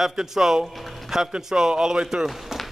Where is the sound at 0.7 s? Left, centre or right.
Centre.